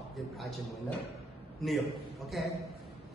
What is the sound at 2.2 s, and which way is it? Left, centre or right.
Speech, centre.